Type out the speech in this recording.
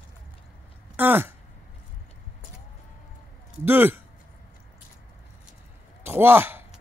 1, 2, 3.